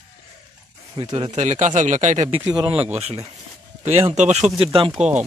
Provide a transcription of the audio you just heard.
ভিতরে, তাহলে কাঁচাগুলো কাইটা বিক্রি করানো লাগবো আসলে। তো এখন তো আবার সবজির দাম কম।